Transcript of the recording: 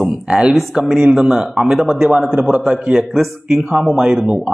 ആൽവിസ് കമ്പനിയിൽ നിന്ന് അമിത മദ്യപാനത്തിന് പുറത്താക്കിയ ക്രിസ് കിങ്ഹാമുമായിരുന്നു.